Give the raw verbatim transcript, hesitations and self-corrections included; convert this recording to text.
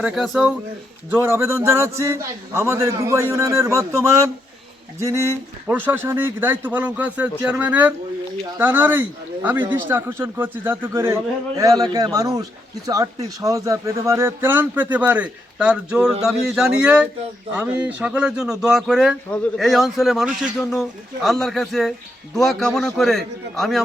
কাছেও জোর আবেদন জানাচ্ছি, আমাদের ঘুঘুয়া ইউনিয়নের বর্তমান যিনি প্রশাসনিক দায়িত্ব পালন করছেন চেয়ারম্যানের, তানারই আমি দৃষ্টি আকর্ষণ করছি যাতে করে এই এলাকায় মানুষ কিছু আর্থিক সহযোগিতা পেতে পারে, ত্রাণ পেতে পারে, তার জোর দাবি জানিয়ে আমি সকলের জন্য দোয়া করে এই অঞ্চলের মানুষের জন্য আল্লাহর কাছে দোয়া কামনা করে আমি।